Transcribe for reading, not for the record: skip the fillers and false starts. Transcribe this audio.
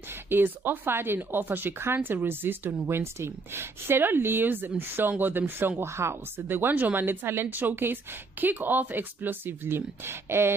Is offered an offer she can't resist on Wednesday. Hlelo leaves Mhlongo, the Mhlongo house. The KwaNjomane Talent Showcase kick off explosively. And